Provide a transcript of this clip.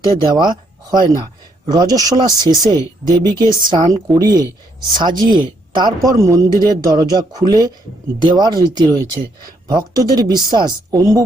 দেওয়া হয় না। রজস্বলা শেষে দেবীকে স্নান করিয়ে সাজিয়ে তারপর মন্দিরের দরজা খুলে দেওয়ার রীতি রয়েছে। ভক্তদের বিশ্বাস, অম্বু।